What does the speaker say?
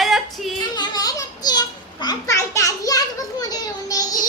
যাচ্ছি। পাল্টা দিয়ে আসবো তোমাদের।